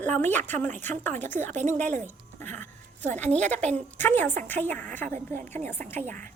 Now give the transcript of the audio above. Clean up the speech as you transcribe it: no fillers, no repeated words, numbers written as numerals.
เราไม่อยากทำหลายขั้นตอนก็คือเอาไปนึ่งได้เลยนะคะ ส่วนอันนี้ก็จะเป็นข้าวเหนียวสังขยาค่ะเพื่อนๆข้าวเหนียวสังขยา